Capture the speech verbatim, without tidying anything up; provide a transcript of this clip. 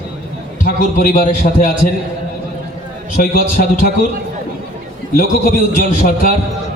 ঠাকুর পরিবারের সাথে আছেন সৈকত সাধু ঠাকুর, লোককবি উজ্জ্বল সরকার।